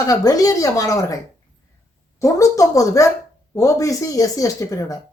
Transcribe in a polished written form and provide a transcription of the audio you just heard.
வெளியேறிய மாணவர்கள் 99 பேர் OBC, SC, ST பிரிவினர்.